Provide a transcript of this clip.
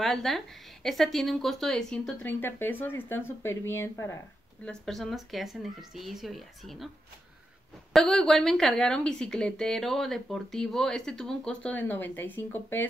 Falda. Esta tiene un costo de 130 pesos y están súper bien para las personas que hacen ejercicio y así, ¿no? Luego igual me encargaron bicicletero deportivo. Este tuvo un costo de 95 pesos.